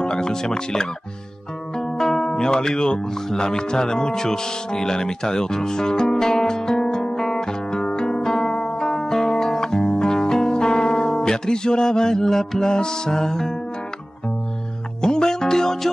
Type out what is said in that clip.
La canción se llama Chileno. Me ha valido la amistad de muchos y la enemistad de otros. Beatriz lloraba en la plaza un 28.